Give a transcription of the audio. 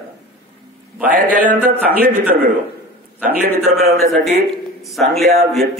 बाहेर गेल्यानंतर चांगले मित्र मिळवा. चांगले मित्र मिळवण्यासाठी चांगल्या व्यक्ती.